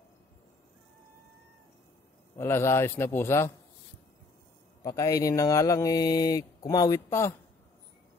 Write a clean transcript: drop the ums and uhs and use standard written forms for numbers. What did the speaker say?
Wala sa ayos na pusa. Pakainin na nga lang eh, kumawit pa.